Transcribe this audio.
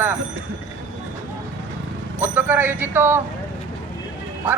অধ্যক্ষার আয়োজিত।